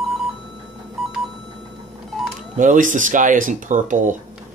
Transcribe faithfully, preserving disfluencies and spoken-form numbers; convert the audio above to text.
But at least the sky isn't purple.